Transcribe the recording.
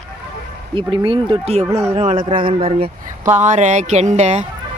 இப்படி மீன் தொட்டி எவ்வளோ தூரம் வளர்க்குறாங்கன்னு பாருங்கள். பாறை, கெண்டை.